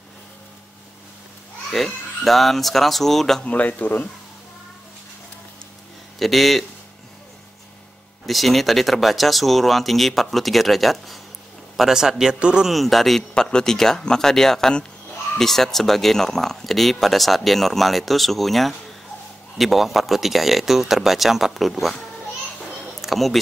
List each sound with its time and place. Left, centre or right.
1.7 s speech: centre
3.4 s speech: left
6.1 s speech: centre
8.3 s a man's voice: centre
12.6 s speech: centre